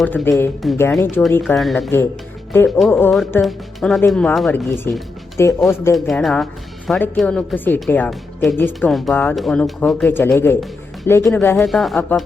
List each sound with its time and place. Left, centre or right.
0.0 s speech: centre